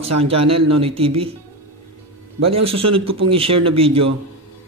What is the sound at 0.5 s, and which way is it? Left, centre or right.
Speech, right.